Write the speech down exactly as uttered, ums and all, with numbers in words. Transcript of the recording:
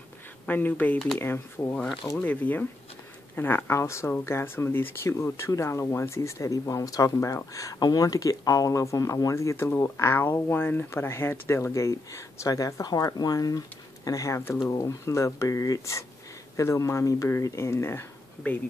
My new baby and for Olivia. And I also got some of these cute little two dollar onesies that Yvonne was talking about. I wanted to get all of them. I wanted to get the little owl one, but I had to delegate. So I got the heart one, and I have the little love birds, the little mommy bird and the baby.